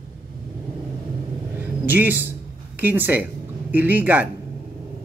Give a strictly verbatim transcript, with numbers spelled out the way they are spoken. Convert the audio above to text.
G fifteen, Iligan.